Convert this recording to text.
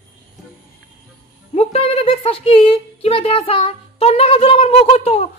মুখটা এনে দেখছাস কি কিবা দেয়া যায়? তোর নাগাল যদি আমার মুখ হইতো।